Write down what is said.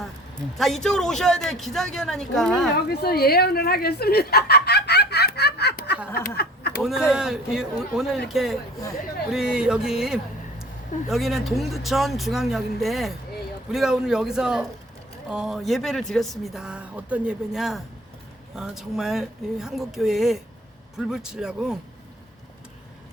자, 이쪽으로 오셔야 돼. 기자회견 하니까. 오늘 여기서 예언을 하겠습니다. 오늘 이렇게 우리 여기는 동두천 중앙역인데 우리가 오늘 여기서 예배를 드렸습니다. 어떤 예배냐? 정말 이 한국 교회에 불 붙이려고.